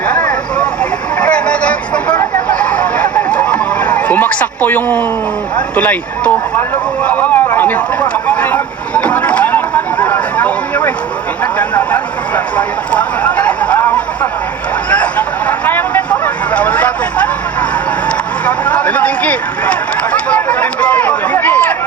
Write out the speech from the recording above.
Bumagsak po yung tulay. Ito. Ano yun? Dali, Dinky.